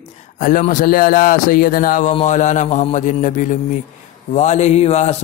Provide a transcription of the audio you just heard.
अल्लाहुम्मा सल्ली अला सय्यदना व मौलाना मुहम्मदिन नबील उम्मी वालिही व।